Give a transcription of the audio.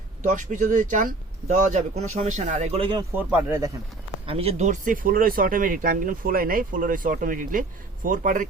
10 piece যদি চান দেওয়া যাবে, কোনো সমস্যা না। আর এগুলো কিন্তু 4 পার্টের, দেখেন আমি যে ধরছি ফুল রয়েছে অটোমেটিকলি, আমি কিন্তু ফুলাই নাই, ফুল রয়েছে অটোমেটিকলি। 4 পার্টের।